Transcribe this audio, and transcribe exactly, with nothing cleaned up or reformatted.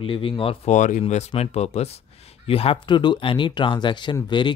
Living or for investment purpose, you have to do any transaction very.